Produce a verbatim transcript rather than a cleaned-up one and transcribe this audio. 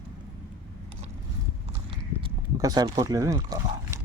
ఇంకా సరిపోవట్లేదు ఇంకా.